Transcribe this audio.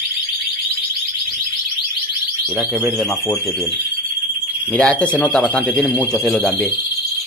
Mira qué verde más fuerte tiene. Mira, este se nota bastante, tiene mucho celo también.